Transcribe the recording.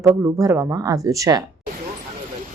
પગલું ભરવામાં આવ્યું છે.